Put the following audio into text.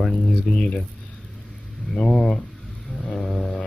Они не сгнили. Но